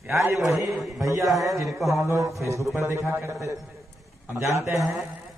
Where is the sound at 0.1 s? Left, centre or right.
Right.